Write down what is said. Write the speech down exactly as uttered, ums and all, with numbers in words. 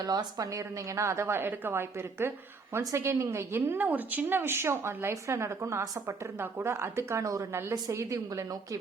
Loss பண்ணியிருந்தீங்கன்னா அதை வ- எடுக்க வாய்ப்பு இருக்கு. ஒன்ஸ் அகேன், நீங்க என்ன ஒரு சின்ன விஷயம் லைஃப்ல நடக்கும்னு ஆசைப்பட்டிருந்தா கூட அதுக்கான ஒரு நல்ல செய்தி உங்களை நோக்கி.